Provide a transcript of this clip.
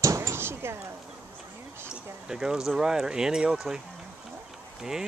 There she goes. There she goes. There goes the rider, Annie Oakley.